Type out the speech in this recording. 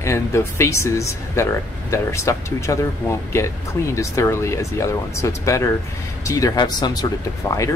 And the faces that are stuck to each other won't get cleaned as thoroughly as the other ones. So it's better to either have some sort of divider.